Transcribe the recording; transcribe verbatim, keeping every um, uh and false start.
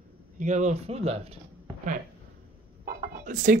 You got a little food left. All right, let's take